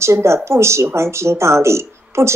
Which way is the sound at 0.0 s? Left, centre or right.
Right.